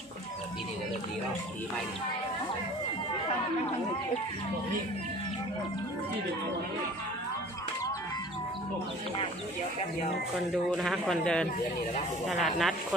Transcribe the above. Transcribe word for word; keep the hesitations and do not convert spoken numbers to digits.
เออปีนี้ก็เริ่มดีแล้วปีใหม่นี่ คนดูนะคะ คนเดิน เดือนนี้แล้วนะ ตลาดนัดคน